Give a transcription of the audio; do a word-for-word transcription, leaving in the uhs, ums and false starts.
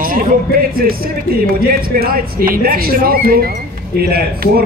Vom P C sieben Team und jetzt bereits im nächsten Anflug in der Vor